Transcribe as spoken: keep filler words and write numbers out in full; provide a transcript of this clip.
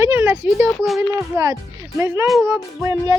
Сьогодні у нас відео про виноград. Ми знову робимо.